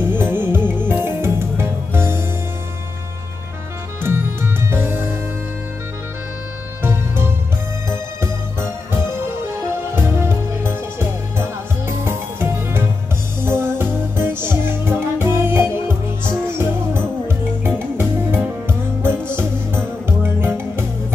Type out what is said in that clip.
谢谢钟老师，谢谢您。我的心里只有你，为什么我俩？